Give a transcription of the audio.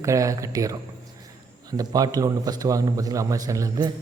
கட்டிடுறோம். அந்த பாட்டில் ஒன்று ஃபஸ்ட்டு வாங்கணும் பார்த்திங்களா அமேசான்லேருந்து.